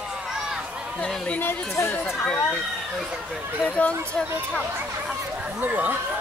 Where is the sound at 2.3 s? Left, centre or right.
Left.